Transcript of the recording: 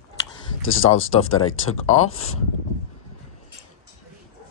This is all the stuff that I took off.